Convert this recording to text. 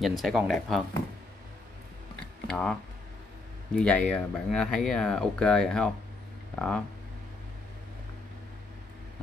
Nhìn sẽ còn đẹp hơn. Đó, như vậy bạn thấy ok rồi không? Đó.